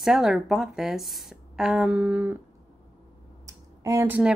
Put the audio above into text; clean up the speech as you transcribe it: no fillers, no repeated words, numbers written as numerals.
Seller bought this and never.